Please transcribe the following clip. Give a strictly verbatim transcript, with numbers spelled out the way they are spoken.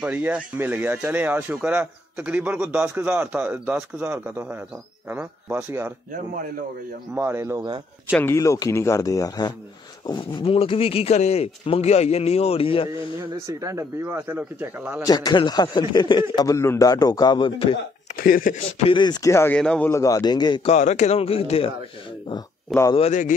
पड़ी है, मिल गया। चले यार, शुक्र है। तकरीबन को दस हजार था, दस हजार का तो है था, है ना? बस यार। यार, ਮਾੜੇ ਲੋਕ यार। ਮਾੜੇ ਲੋਕ ਹੈ, ਚੰਗੀ ਲੋਕੀ ਨਹੀਂ ਕਰਦੇ ਯਾਰ। ਹੈ ਮੁਲਕ ਵੀ ਕੀ ਕਰੇ, ਮਹਿੰਗਾਈ ਇੰਨੀ ਹੋ ਰਹੀ ਹੈ। ਇਹ ਨਹੀਂ ਹੁੰਦੇ, ਸਿਗਰਟਾਂ ਡੱਬੀ ਵਾਸਤੇ ਲੋਕੀ ਚੱਕਰ ਲਾ ਲੈਂਦੇ। ਚੱਕਰ ਲਾ ਲੈਂਦੇ ਨੇ। अब लुंडा टोका, अब फिर फिर फिर इसके आगे ना वो लगा देंगे। घर रखे था उनके, कितने है? ਲਾ ਦੋ ਇਹਦੇ ਅੱਗੇ।